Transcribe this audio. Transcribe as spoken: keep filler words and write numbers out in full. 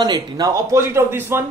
eighty. Now opposite of this one.